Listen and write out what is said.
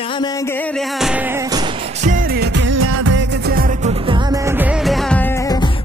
ने घेरया है, शेर अकेला देख चार कुत्ता ने घेरया है।